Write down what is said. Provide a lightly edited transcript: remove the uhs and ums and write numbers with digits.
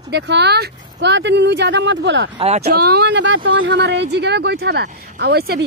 देखा कहत नु ज्यादा मत बोला। अच्छा। जौन बात तौन हमारे जिगवे गोइठा बा। आ वैसे भी।